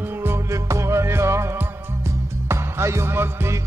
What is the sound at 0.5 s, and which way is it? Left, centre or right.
Music, right.